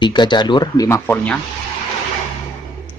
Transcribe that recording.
3 jalur 5 voltnya.